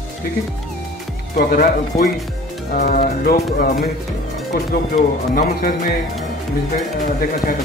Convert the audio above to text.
ठीक है। तो अगर कोई लोग मीन्स कुछ लोग जो नॉर्मल साइज में देखना चाहें तो।